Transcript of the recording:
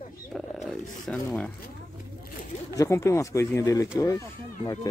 Isso não é. Já comprei umas coisinhas dele aqui hoje.